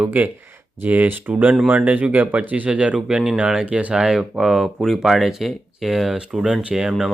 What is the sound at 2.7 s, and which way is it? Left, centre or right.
Speech, right.